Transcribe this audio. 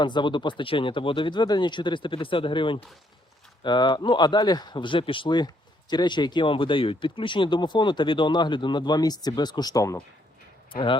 За водопостачання та водовідведення 450 гривень. Ну, а далі вже пішли ті речі, які вам видають. Підключення домофону та відеонагляду на 2 місяці безкоштовно.